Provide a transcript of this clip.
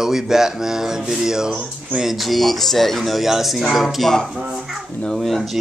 We back, man. Video. We in G set, you know, y'all seen low key. You know, we in G.